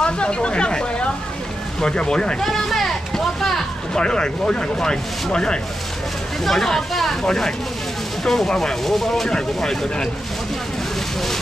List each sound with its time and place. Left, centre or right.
0.0 s speech: left
2.4 s a sound: centre
3.9 s speech: centre
6.4 s speech: centre
7.2 s speech: centre
8.2 s speech: centre